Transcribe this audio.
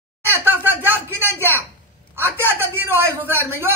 एतऽ से जायब कि नहि जायब? अते अते दिन रहै ससुराल में यो।